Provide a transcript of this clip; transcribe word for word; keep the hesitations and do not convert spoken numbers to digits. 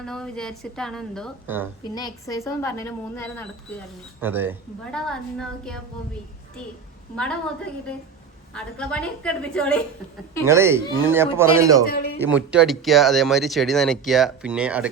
വിചാരിച്ചിട്ടാണോ എന്തോ. ആ. പിന്നെ എക്സസൈസ് ഒന്നും പറഞ്ഞില്ല, മൂന്ന് നേരം നടക്കുകയായിരുന്നു. അതെ. ഇവിടെ വന്ന് നോക്കിയപ്പോ വിറ്റി ഉമ്മടെ മുഖത്ത് നോക്കിട്ട് അടുക്കള പണിയൊക്കെ എടുപ്പിച്ചോളി. നിങ്ങളേ ഇനി ഞാൻ ഇപ്പൊ പറഞ്ഞല്ലോ, ഈ മുറ്റം അടിക്കുക, അതേമാതിരി ചെടി നനയ്ക്കുക, പിന്നെ.